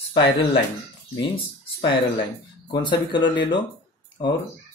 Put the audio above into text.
Spiral line means spiral line, कौन सा भी कलर ले लो और।